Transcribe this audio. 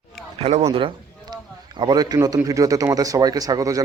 Hello বন্ধুরা, আবারও একটি নতুন ভিডিওতে তোমাদের সবাইকে স্বাগত জানাই।